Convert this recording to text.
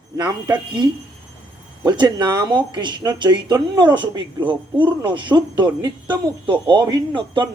নামটা কি? বলছে নাম কৃষ্ণ চৈতন্য রস বিগ্রহ, পূর্ণ শুদ্ধ নিত্যমুক্ত অভিন্ন।